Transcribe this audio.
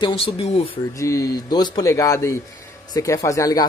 Tem um subwoofer de 12 polegadas aí, você quer fazer uma ligação.